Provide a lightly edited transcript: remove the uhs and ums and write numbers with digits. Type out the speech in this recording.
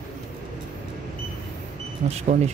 Mas condition.